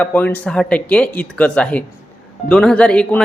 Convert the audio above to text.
.6% इतकंच आहे. 2019.